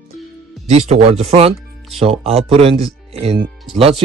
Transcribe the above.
This towards the front. So I'll put it in slot